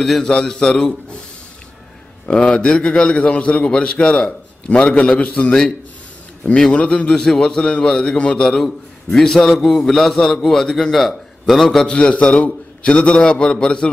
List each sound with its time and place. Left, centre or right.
0.0 s a man's voice: centre
2.2 s a man's voice: left
6.7 s a man's voice: left; by 11.6 s centre
11.6 s a man's voice: centre